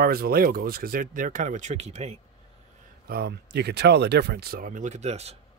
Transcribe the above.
Far as Vallejo goes, because they're kind of a tricky paint. You can tell the difference, though. I mean, look at this.